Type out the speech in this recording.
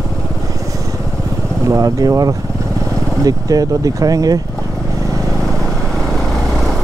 आगे और दिखते हैं तो दिखाएंगे।